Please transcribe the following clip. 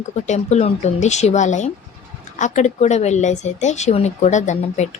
ఇంకొక టెంపుల్ ఉంటుంది, శివాలయం. అక్కడికి కూడా వెళ్ళేసి అయితే శివునికి కూడా దండం పెట్టు.